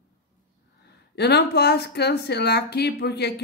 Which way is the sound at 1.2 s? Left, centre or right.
Left.